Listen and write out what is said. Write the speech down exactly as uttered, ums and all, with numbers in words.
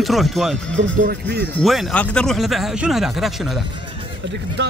تروح توائل؟ ضرب دوره كبيرة. وين أقدر أروح لذا؟ شنو هذاك؟ هذاك شنو هذاك؟ هذيك الدار.